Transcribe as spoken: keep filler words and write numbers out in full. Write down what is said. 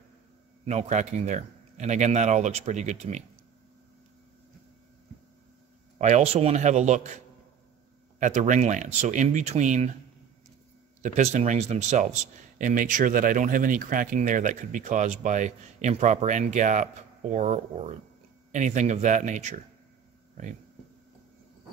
No cracking there. And again, that all looks pretty good to me. I also want to have a look at the ring land, so in between the piston rings themselves, and make sure that I don't have any cracking there that could be caused by improper end gap or, or anything of that nature, right?